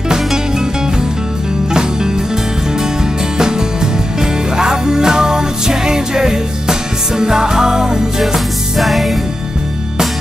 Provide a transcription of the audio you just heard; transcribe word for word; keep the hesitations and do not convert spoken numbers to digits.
I've known the changes, so now I'm just the same.